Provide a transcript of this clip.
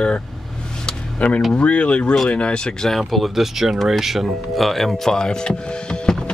I mean, really, really nice example of this generation M5.